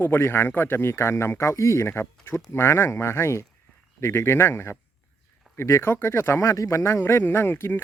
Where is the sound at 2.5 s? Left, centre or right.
Left.